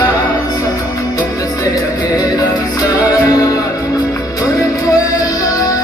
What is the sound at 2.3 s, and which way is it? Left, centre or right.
Music, left.